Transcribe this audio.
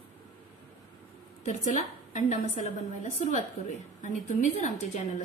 तर चला अंडा मसाला बनवायला सुरुवात करूया. आणि तुम्ही जर आमच्या चॅनलला